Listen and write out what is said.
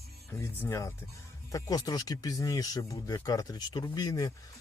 Відзняти. Також трошки пізніше буде картридж турбіни.